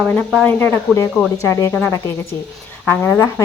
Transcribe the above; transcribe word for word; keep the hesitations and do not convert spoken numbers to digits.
അവനപ്പോൾ അതിന്റെ ഇടയിൽ കൂടിയൊക്കെ ഓടിച്ചാടിയൊക്കെ നടക്കുകയൊക്കെ ചെയ്യും. അങ്ങനെ.